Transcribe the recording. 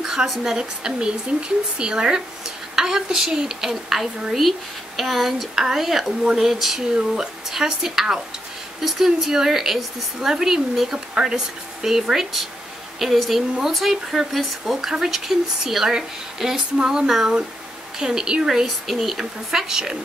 Cosmetics Amazing Concealer. I have the shade in Ivory, and I wanted to test it out. This concealer is the celebrity makeup artist favorite. It is a multi-purpose full coverage concealer, and a small amount can erase any imperfection.